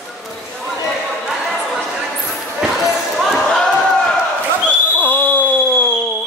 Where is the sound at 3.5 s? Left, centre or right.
Centre.